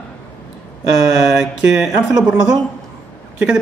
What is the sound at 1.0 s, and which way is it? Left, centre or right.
Speech, centre.